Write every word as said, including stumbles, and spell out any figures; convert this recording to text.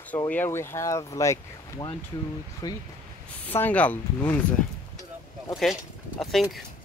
So here we have like one, two, three single rooms. Okay, I think.